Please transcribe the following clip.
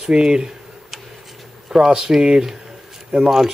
Feed, crossfeed, and launch.